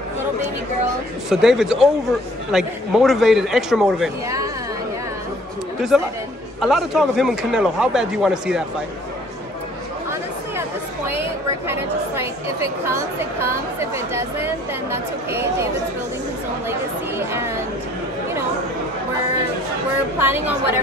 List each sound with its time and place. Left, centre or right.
1.3 s speech: centre
5.8 s speech: centre
11.6 s a sound: centre
13.2 s speech: centre
17.3 s a sound: centre
20.2 s speech: centre